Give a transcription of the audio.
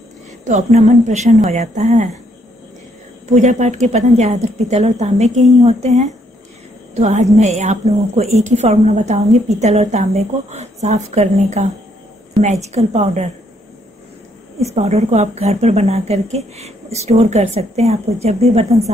तो अपना मन प्रसन्न हो जाता है। पूजा पाठ के बर्तन ज़्यादातर पीतल और तांबे के ही होते हैं। तो आज मैं आप लोगों को एक ही फार्मूला बताऊंगी पीतल और तांबे को साफ़ करने का, मैजिकल पाउडर। इस पाउडर को आप घर पर बना करके स्टोर कर सकते हैं। आपको जब भी बर्तन